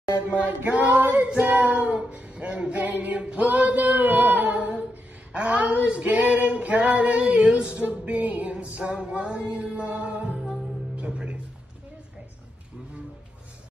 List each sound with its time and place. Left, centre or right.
0.4 s child singing: right
2.2 s a sound: right
2.6 s singing: right
5.3 s a sound: right
5.9 s female singing: right
7.3 s a sound: centre
7.8 s music: right
10.3 s music: centre
11.1 s music: centre